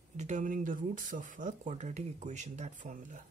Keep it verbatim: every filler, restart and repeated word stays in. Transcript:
Determining the roots of a quadratic equation, that formula.